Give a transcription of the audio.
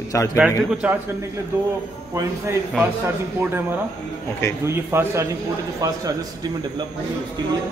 Charge battery को charge करने के लिए दो पॉइंट्स हैं। एक fast charging port है हमारा, जो ये fast charging port है जो fast charger city में डेवलप होंगे उसके लिए।